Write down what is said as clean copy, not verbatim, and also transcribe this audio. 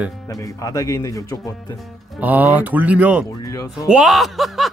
그다음에 여기 바닥에 있는 이쪽 버튼. 아, 돌리면. 돌려서. 와!